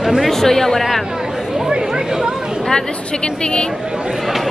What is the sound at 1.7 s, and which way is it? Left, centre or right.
Chatter, centre.